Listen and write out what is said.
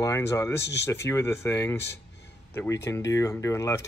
Lines on it. This is just a few of the things that we can do. I'm doing left